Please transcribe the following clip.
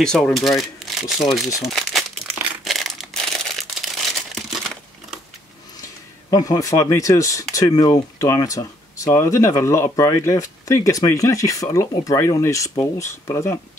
Desoldering braid. What size is this one? 1.5 meters, 2 mil diameter. So I didn't have a lot of braid left. I think it gets me, you can actually fit a lot more braid on these spools, but I don't.